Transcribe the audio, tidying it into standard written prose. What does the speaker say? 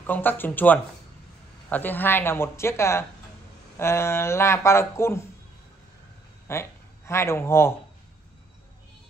Công tắc chuồn chuồn. Và thứ hai là một chiếc la Paracun. Đấy, hai đồng hồ.